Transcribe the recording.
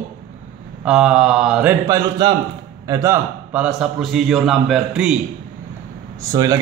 Red pilot lamp. Ito, para sa procedure number 3. So, ilagay